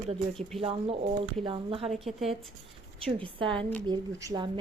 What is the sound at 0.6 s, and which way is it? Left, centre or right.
A woman's voice, right.